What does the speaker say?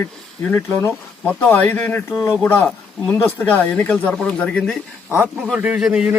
యూనిట్లోను మొత్తం 5 యూనిట్లలో కూడా ముందస్తుగా ఎన్నికలు జరపడం జరిగింది. Atmakur division unit.